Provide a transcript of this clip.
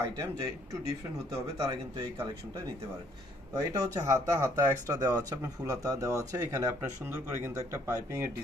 Item যে একটু different হতে হবে, তারা কিন্তু এই কালেকশনটা নিতে পারেন। তো এটা হচ্ছে হাতা, হাতা এক্সট্রা দেওয়া আছে, আপনার ফুল হাতা দেওয়া আছে। এখানে আপনার সুন্দর করে কিন্তু একটা পাইপিং এর।